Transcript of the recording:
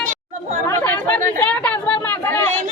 Transfer.